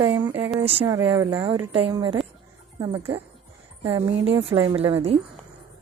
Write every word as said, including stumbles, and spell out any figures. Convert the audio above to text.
Time ഏകദേശം അറിയാമല്ലോ, ആ ഒരു ടൈം വരെ നമുക്ക് മീഡിയം ഫ്ലെയിമിൽ മതി.